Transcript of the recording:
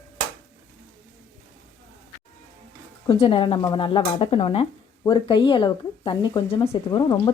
கொஞ்சம் நேரம் நம்ம நல்லா வதக்கணுன்னே ஒரு கை அளவுக்கு தண்ணி கொஞ்சமாக சேர்த்துக்கிறோம். ரொம்ப